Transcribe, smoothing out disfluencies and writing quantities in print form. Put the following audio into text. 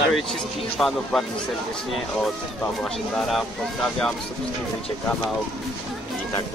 Pozdrowić wszystkich fanów bardzo serdecznie od Pawła Szyndara. Pozdrawiam, subskrybujcie kanał i tak.